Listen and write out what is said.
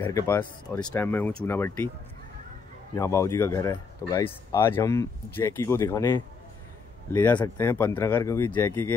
घर के पास और इस टाइम मैं हूँ चूनाभट्टी, यहाँ बाबूजी का घर है। तो गाइस आज हम जैकी को दिखाने ले जा सकते हैं पंतनगर, क्योंकि जैकी के